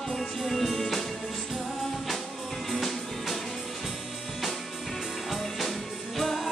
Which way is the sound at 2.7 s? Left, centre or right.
Centre.